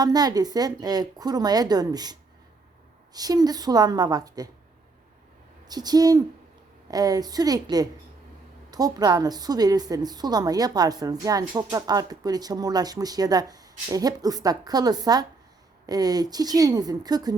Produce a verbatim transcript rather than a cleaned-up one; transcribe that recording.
Neredeyse e, kurumaya dönmüş. Şimdi sulanma vakti. Çiçeğin e, sürekli toprağına su verirseniz, sulama yaparsanız, yani toprak artık böyle çamurlaşmış ya da e, hep ıslak kalırsa e, çiçeğinizin kökünde